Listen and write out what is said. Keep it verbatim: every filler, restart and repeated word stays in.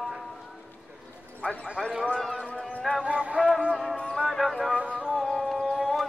أشهد أن محمدا رسول.